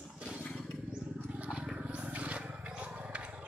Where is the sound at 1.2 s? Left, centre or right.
Right.